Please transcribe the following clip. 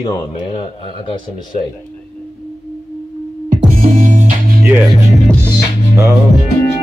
On, man. I got something to say. Yeah. Oh.